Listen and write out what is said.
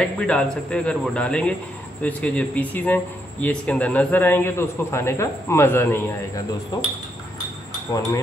भी डाल सकते हैं, अगर वो डालेंगे तो इसके जो पीसीज हैं ये इसके अंदर नज़र आएंगे तो उसको खाने का मज़ा नहीं आएगा। दोस्तों 1 मिनट।